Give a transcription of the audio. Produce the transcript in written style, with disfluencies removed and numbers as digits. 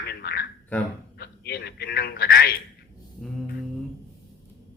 แม่นบ่ล่ะ ครับ ตัว A นี่เป็นหนึ่งก็ได้ อืม